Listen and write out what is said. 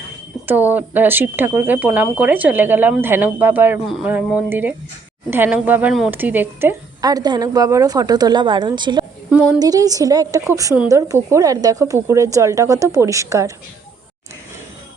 তো শিব ঠাকুরকে প্রণাম করে চলে গেলাম ধ্যানক বাবার মন্দিরে, ধ্যানক বাবার মূর্তি দেখতে। আর ধ্যানক বাবারও ফটো তোলা বারণ ছিল। মন্দিরেই ছিল একটা খুব সুন্দর পুকুর, আর দেখো পুকুরের জলটা কত পরিষ্কার।